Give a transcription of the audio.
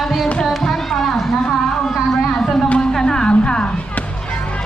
เรียนเชิญท่านปลัดนะคะ องค์การบริหารส่วนตำบลกันหามค่ะ